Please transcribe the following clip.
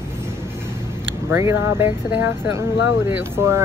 Bring it all back to the house and unload it for